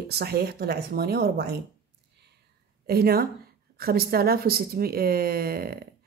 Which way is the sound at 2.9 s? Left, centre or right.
Right.